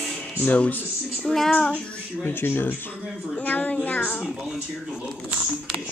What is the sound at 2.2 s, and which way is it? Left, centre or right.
Speech, left.